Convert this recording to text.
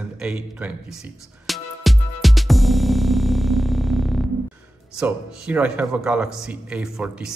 And A26. So here I have a Galaxy A46.